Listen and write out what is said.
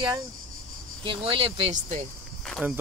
Que huele peste.